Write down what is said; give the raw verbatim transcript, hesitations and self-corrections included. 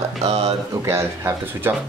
Uh, okay, I'll have to switch off.